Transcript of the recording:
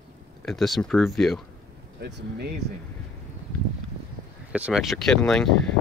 At this improved view. It's amazing. Get some extra kindling.